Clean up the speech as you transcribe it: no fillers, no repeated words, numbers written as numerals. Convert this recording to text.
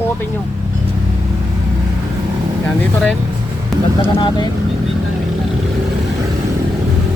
Kukutin nyo. Yan, dito rin. Dagdagan natin.